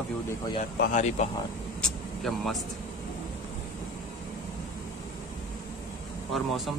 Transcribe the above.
View देखो यार, पहाड़ी पहाड़, क्या मस्त। और मौसम।